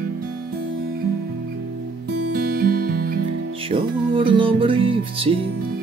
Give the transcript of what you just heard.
Чорнобривці.